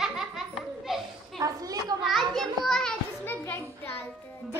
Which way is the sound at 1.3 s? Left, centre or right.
Right.